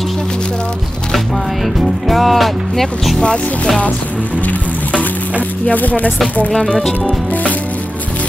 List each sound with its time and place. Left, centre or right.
1.8 s music: centre
3.2 s speech: centre
5.7 s speech: left